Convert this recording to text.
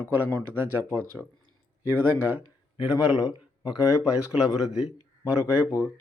అనుకూలంగా ఉంటుందని చెప్పవచ్చు. ఈ విధంగా నిడమర్రులో ఒకవైపు హై స్కూల్ అభివృద్ధి, మరొకవైపు.